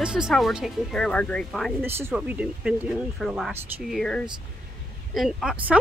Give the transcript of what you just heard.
This is how we're taking care of our grapevine, and this is what we've been doing for the last 2 years. And some